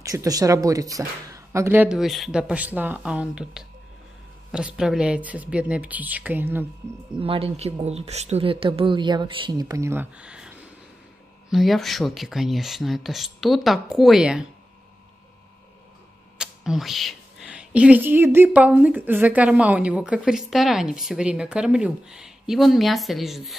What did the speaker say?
Что-то шараборится. Оглядываюсь, сюда пошла, а он тут расправляется с бедной птичкой. Ну, маленький голубь, что ли, это был, я вообще не поняла. Ну, я в шоке, конечно. Это что такое? Ой. И ведь еды полны закорма у него, как в ресторане все время кормлю. И вон мясо лежит.